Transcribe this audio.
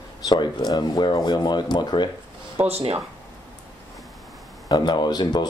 Sorry, where are we on my career? Bosnia. No, I was in Bosnia.